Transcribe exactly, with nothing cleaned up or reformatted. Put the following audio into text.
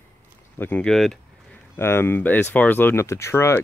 Looking good. Um, as far as loading up the truck,